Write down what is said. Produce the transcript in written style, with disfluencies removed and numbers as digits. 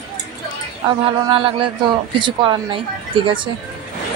আর ভালো না লাগলে তো কিছু করার নাই, ঠিক আছে।